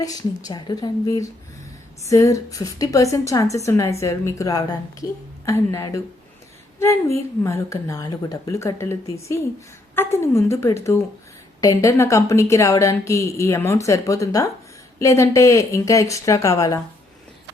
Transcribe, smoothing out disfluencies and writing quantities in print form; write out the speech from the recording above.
ప్రశ్నించాడు Ranveer. Sir, 50% chances ఉన్నాయి sir మీకు రావడానికి అన్నాడు. రణ్వీర్ మరొక 4 డబ్బులు కట్టలు తీసి అతని ముందు పెడుతూ, టెండర్ నా కంపెనీకి రావడానికి ఈ అమౌంట్ సరిపోతుందా, లేదంటే ఇంకా ఎక్స్ట్రా కావాలా?